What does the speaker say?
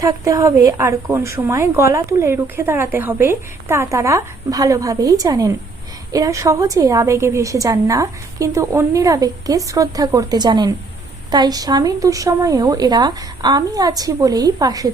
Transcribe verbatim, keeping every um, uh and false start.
থাকতে হবে আর কোন সময় গলা তুলে রুখে দাঁড়াতে হবে তা তারা ভালোভাবেই জানেন। এরা সহজে আবেগে ভেসে যান না, কিন্তু অন্যের আবেগকে শ্রদ্ধা করতে জানেন। তাই স্বামীর দুঃসময়েও এরা আমি আছি বলেই পাশে।